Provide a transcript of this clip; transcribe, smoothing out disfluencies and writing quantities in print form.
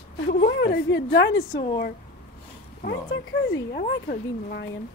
Why would I be a dinosaur? Lions are crazy. I like being a lion.